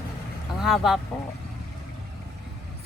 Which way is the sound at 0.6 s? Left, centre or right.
Centre.